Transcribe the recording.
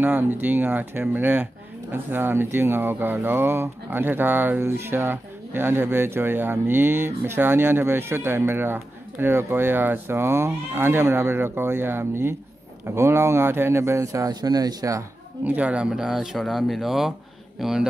Na myit di nga ai hte maren, anhte hta myit di nga u ga law. Anhte hta ru sha ni anhte hpe jaw ya mi, masha ni anhte hpe shut ai mara, anhte rawt kau ya ai zawn, anhte mara hpe rawt kau ya mi. Gunglau nga hte anhte hpe n sa shangun ai sha, n kaja lam mada shaw la mi law. Yawng.